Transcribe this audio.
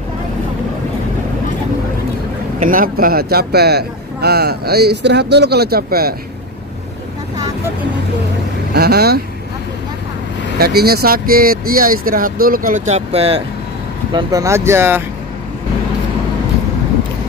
Kenapa? Capek? Ah, ayo istirahat dulu kalau capek. Sakit ini, Bu. Aha. Kakinya sakit. Iya, istirahat dulu kalau capek. Pelan-pelan aja.